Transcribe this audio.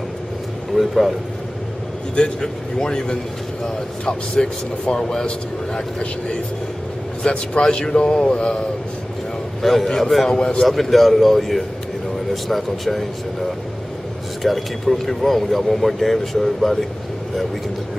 I'm really proud of it. You did. You weren't even top six in the Far West. You were actually eighth. Does that surprise you at all? You know, being in the Far West. I've been doubted all year, and it's not going to change. And just got to keep proving people wrong. We got one more game to show everybody that we can.